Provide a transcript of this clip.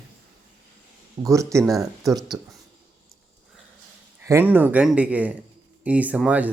ಗುರುತಿನ ತುರ್ತು. ಹೆಣ್ಣು ಗಂಡಿಗೆ ಈ ಸಮಾಜ.